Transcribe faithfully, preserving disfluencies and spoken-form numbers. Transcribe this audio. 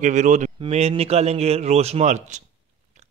के विरोध में निकालेंगे रोष मार्च।